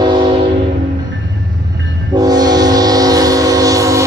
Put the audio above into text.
(no speech)